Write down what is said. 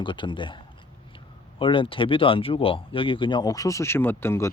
같은데 원래는 퇴비도 안 주고 여기 그냥 옥수수 심었던 것.